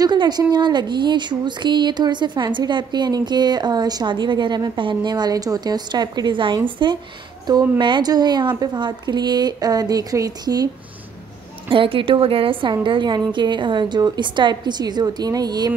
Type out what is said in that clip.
जो कलेक्शन यहाँ लगी है शूज़ की, ये थोड़े से फैंसी टाइप के, यानी कि शादी वगैरह में पहनने वाले जो होते हैं उस टाइप के डिज़ाइंस थे। तो मैं जो है यहाँ पे फ़हद के लिए देख रही थी कीटो वगैरह सैंडल, यानी कि जो इस टाइप की चीज़ें होती हैं ना, ये।